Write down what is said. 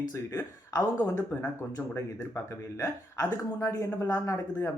சொல்லிட்டு அவங்க வந்து பார்த்தீங்கன்னா கொஞ்சம் கூட எதிர்பார்க்கவே இல்லை. அதுக்கு முன்னாடி என்னவெல்லாம் நடக்குது.